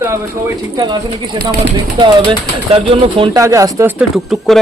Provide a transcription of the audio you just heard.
হবে, সবাই ঠিকঠাক আছে নাকি সেটা আমার দেখতে হবে। তার জন্য ফোনটা আগে আস্তে আস্তে টুকটুক করে।